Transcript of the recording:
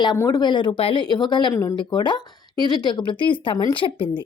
ఇలా 3,000 రూపాయలు యువగళం నుండి కూడా నిరుద్యోగ భృతి ఇస్తామని చెప్పింది.